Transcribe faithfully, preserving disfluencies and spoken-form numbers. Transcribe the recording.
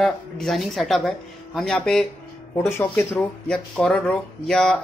Designing setup है। हम यहाँ पे फोटोशॉप के थ्रू या कोरल ड्रॉ या।